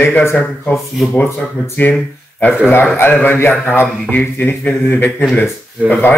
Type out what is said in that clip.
Lakers-Jacke gekauft zum Geburtstag mit 10. Er hat gesagt, alle wollen die Jacke haben, die gebe ich dir nicht, wenn du sie wegnehmen lässt. Ja. Da war